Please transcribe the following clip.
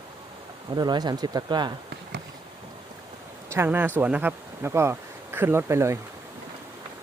ออเดอร์130ตะกร้า ช่างหน้าสวนนะครับ แล้วก็ขึ้นรถไปเลย